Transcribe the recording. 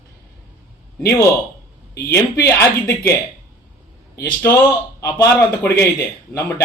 ನೀವು MP ಆಗಿದ್ದಕ್ಕೆ ಎಷ್ಟೋ ಅಪಾರವಾದ ಕೊಡುಗೆ ಇದೆ ನಮ್ಮ.